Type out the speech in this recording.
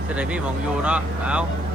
จะได้มีหมองอยู่เนาะเอา